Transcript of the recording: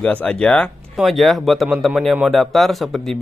Gas aja. Langsung aja buat teman-teman yang mau daftar, seperti